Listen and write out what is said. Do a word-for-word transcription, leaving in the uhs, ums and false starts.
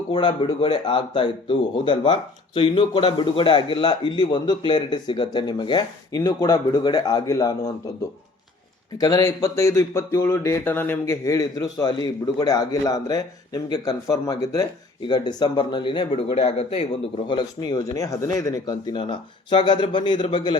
ಕೂಡ ಬಿಡುಗಡೆ ಆಗ್ತಾ ಇತ್ತು, ಹೌದಲ್ವಾ? ಸೊ ಇನ್ನೂ ಕೂಡ ಬಿಡುಗಡೆ ಆಗಿಲ್ಲ. ಇಲ್ಲಿ ಒಂದು ಕ್ಲಾರಿಟಿ ಸಿಗತ್ತೆ ನಿಮಗೆ, ಇನ್ನೂ ಕೂಡ ಬಿಡುಗಡೆ ಆಗಿಲ್ಲ ಅನ್ನುವಂಥದ್ದು. ಯಾಕಂದ್ರೆ ಇಪ್ಪತ್ತೈದು ಇಪ್ಪತ್ತೇಳು ಡೇಟ್ ಅನ್ನ ನಿಮ್ಗೆ ಹೇಳಿದ್ರು. ಸೊ ಅಲ್ಲಿ ಬಿಡುಗಡೆ ಆಗಿಲ್ಲ ಅಂದ್ರೆ ನಿಮ್ಗೆ ಕನ್ಫರ್ಮ್ ಆಗಿದ್ರೆ ಈಗ ಡಿಸೆಂಬರ್ ನಲ್ಲಿನೇ ಬಿಡುಗಡೆ ಆಗುತ್ತೆ ಈ ಒಂದು ಗೃಹಲಕ್ಷ್ಮಿ ಯೋಜನೆಯ ಹದಿನೈದನೇ ಕಂತಿನ ಹಣ. ಸೊ ಹಾಗಾದ್ರೆ ಬನ್ನಿ, ಇದ್ರ ಬಗ್ಗೆ.